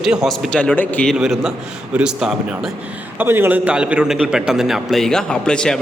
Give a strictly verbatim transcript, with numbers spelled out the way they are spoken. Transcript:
ഹോസ്പിറ്റാലിറ്റിയുടെ കീഴിൽ വരുന്ന ഒരു സ്ഥാപനമാണ്. അപ്പോൾ നിങ്ങൾ താല്പര്യമുണ്ടെങ്കിൽ പെട്ടെന്ന് തന്നെ അപ്ലൈ ചെയ്യുക. അപ്ലൈ ചെയ്യാൻ.